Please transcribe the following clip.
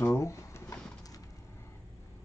So.